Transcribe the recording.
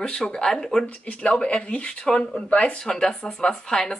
Mischung an und ich glaube, er riecht schon und weiß schon, dass das was Feines